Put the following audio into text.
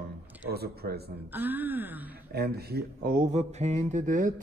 Also present. And he overpainted it.